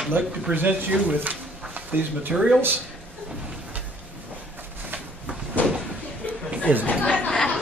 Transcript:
I'd like to present you with these materials. Is.